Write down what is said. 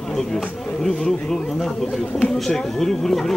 Поб'ю. Горю, горю, горю, мене поб'ю. І ще якийсь горю, горю, горю.